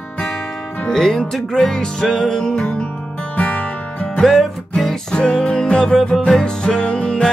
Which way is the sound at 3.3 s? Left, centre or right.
Left.